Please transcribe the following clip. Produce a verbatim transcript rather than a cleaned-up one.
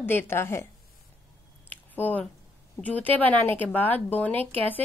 देता है। फोर, जूते बनाने के बाद बौने कैसे।